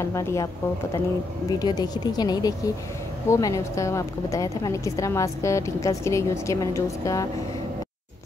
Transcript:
वाली आपको पता नहीं वीडियो देखी थी या नहीं देखी, वो मैंने उसका आपको बताया था मैंने किस तरह मास्क रिंकल्स के लिए यूज़ किया। मैंने जो उसका।